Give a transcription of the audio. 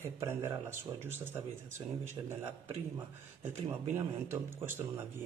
E prenderà la sua giusta stabilizzazione. Invece nel primo abbinamento questo non avviene.